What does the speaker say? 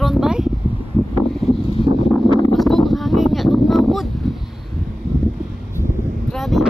Ron bay? Pasko ang hangin nga tugnaw pod. Grabe.